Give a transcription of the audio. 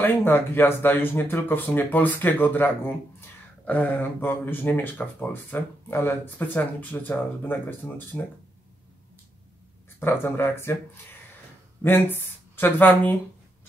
Kolejna gwiazda, już nie tylko w sumie polskiego dragu, bo już nie mieszka w Polsce, ale specjalnie przyleciała, żeby nagrać ten odcinek. Sprawdzam reakcję. Więc przed wami.